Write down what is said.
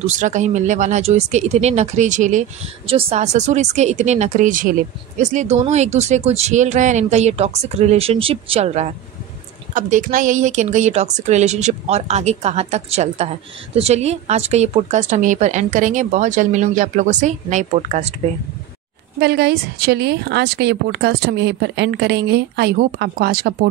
दूसरा कहीं मिलने वाला है जो इसके इतने नखरे झेले, जो सास ससुर इसके इतने नखरे झेले। इसलिए दोनों एक दूसरे को झेल रहे हैं, इनका ये टॉक्सिक रिलेशनशिप चल रहा है। अब देखना यही है कि इनका ये टॉक्सिक रिलेशनशिप और आगे कहाँ तक चलता है। तो चलिए आज का ये पॉडकास्ट हम यहीं पर एंड करेंगे। बहुत जल्द मिलूंगी आप लोगों से नए पॉडकास्ट पे। वेल गाइस, चलिए आज का ये पॉडकास्ट हम यहीं पर एंड करेंगे। I hope आपको आज का